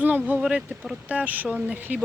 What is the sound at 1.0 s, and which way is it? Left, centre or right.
Speech, centre.